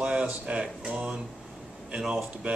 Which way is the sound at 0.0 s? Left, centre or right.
Right.